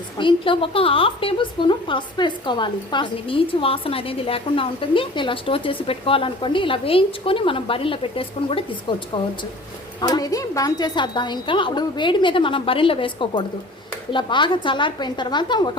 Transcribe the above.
దీంట్లో ఒక half table spoon పసుపు వేసుకోవాలి. నీచు వాసన అనేది లేకుండా ఉంటుంది. ఇలా స్టోర్ చేసి పెట్టుకోవాలనుకోండి, ఇలా వేయించుకొని మనం బరిలో పెట్టేసుకొని కూడా తీసుకొచ్చుకోవచ్చు. అనేది బంద్ చేసేద్దాం. ఇంకా అప్పుడు వేడి మీద మనం బరిలో వేసుకోకూడదు. ఇలా బాగా చల్లారిపోయిన తర్వాత ఒక